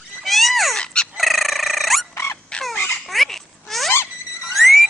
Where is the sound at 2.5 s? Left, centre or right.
Centre.